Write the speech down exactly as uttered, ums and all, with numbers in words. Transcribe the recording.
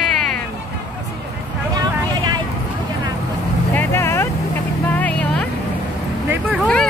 Shout out, kapitbahay, oh. Neighborhood.